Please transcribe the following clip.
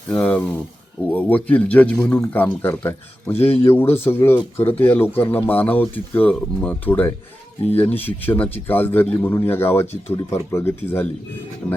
वकील जज म्हणून काम करताय. म्हणजे एवढं सगळं खरं तर या लोकांना मानावं तितकं थोडं आहे की यांनी शिक्षणाची कास धरली म्हणून या गावाची थोडीफार प्रगती झाली.